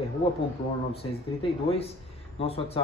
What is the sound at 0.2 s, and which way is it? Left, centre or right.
Speech, centre.